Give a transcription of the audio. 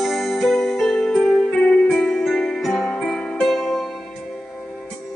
(no speech)